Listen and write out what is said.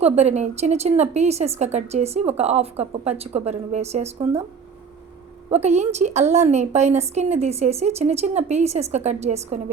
కొబ్బరిని చిన్న చిన్న పీసెస్గా కట్ చేసి ఒక హాఫ్ కప్పు పచ్చి కొబ్బరిని వేసేసుకుందాం. ఒక ఇంచి అల్లాన్ని పైన స్కిన్ తీసేసి చిన్న చిన్న పీసెస్గా కట్ చేసుకొని.